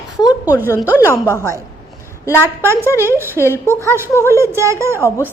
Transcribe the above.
Foot পর্যন্ত লম্বা হয়। লাটপাঞ্চারের শেলপু খাসমহলের জায়গায় অবস্থিত।